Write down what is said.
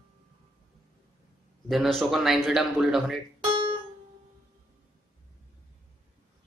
Then a stroke on 9 fret and pull it off on 8.